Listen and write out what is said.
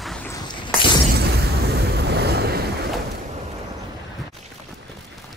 (no speech)